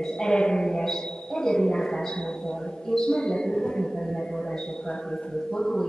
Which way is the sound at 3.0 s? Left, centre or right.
Left.